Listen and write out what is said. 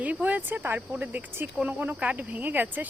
Slip হয়েছে, তারপরে দেখছি কোনো কোনো কাঠ ভেঙে গেছে।